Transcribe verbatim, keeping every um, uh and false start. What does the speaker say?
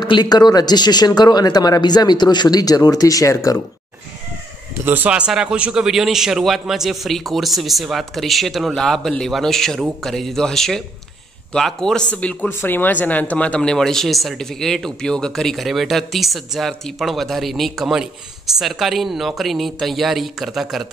Click કરો, registration કરો અને તમારા બીજા મિત્રો સુધી જરૂરથી શેર કરો. તો દોસ્તો, આશા રાખું છું કે વિડીયોની શરૂઆતમાં જે ફ્રી કોર્સ વિશે વાત કરી છે તેનો લાભ લેવાનો શરૂ કરી દીધો હશે. તો આ કોર્સ બિલકુલ ફ્રીમાં જ અને અંતમાં તમને મળે છે સર્ટિફિકેટ. ઉપયોગ કરી ઘરે બેઠા ત્રીસ હજારથી પણ વધારેની કમાણી સરકારી નોકરીની તૈયારી કરતાં કરતાં.